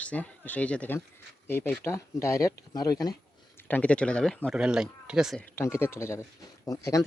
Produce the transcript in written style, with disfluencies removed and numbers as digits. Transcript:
সেই যে দেখেন এই পাইপটা ডাইরেক্ট আপনার ওইখানে ট্যাঙ্কিতে চলে যাবে, মোটরের লাইন, ঠিক আছে, ট্যাঙ্কিতে চলে যাবে। এবং এখান।